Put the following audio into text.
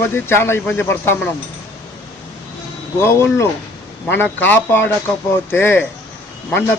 చాలా ఇబ్బంది పడతాం మనం. గోవులను మనం కాపాడకపోతే మన.